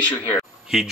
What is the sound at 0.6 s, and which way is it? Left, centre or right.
Speech, centre.